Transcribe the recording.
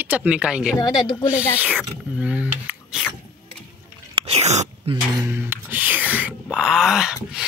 चटनी खाएंगे। वाह।